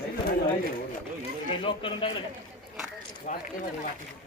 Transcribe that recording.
Lock करून टाकलं.